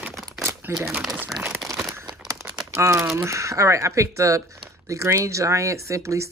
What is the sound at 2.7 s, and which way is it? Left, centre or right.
Speech, right.